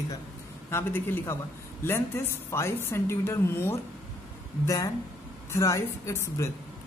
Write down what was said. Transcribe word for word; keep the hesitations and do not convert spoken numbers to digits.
लिखा है, यहाँ पे देखिए लिखा हुआ length is five centimetre more than thrice its breadth.